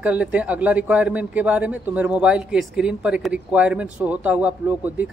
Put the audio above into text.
कर लेते हैं अगला रिक्वायरमेंट के बारे में। तो मेरे मोबाइल के स्क्रीन पर एक रिक्वायरमेंट शो होता हुआ आप लोगों को दिख